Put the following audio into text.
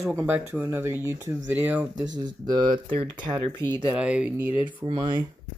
Welcome back to another YouTube video. This is the third Caterpie that I needed for my